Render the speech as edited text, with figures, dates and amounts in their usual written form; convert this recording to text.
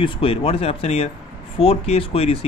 Q square. What is the option here? 4k square is